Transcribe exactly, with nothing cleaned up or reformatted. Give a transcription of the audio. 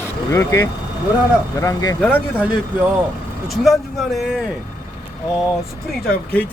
열 개? 열하나. 열한 개? 열한 개 달려 있고요. 중간중간에 어, 스프링 있잖아요. 게이트.